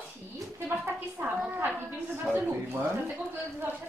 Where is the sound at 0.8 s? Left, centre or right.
Right.